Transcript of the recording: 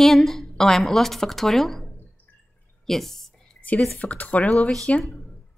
Oh, I'm lost factorial. Yes. See this factorial over here?